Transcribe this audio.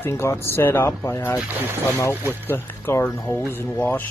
Everything got set up. I had to come out with the garden hose and wash.